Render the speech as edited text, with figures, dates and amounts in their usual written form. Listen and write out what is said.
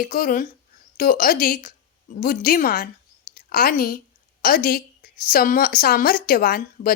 करून तो अधिक बुद्धिमान आणि अधिक सामर्थ्यवान.